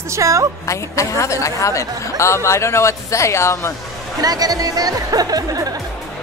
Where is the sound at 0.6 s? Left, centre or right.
Left.